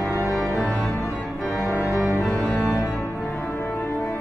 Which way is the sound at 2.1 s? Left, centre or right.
Centre.